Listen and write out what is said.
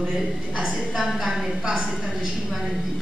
A 70 anni e passa, 75 anni.